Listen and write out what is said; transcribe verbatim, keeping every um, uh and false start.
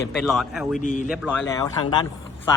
เป็นหลอด แอล อี ดี เรียบร้อยแล้วทางด้านซ้าย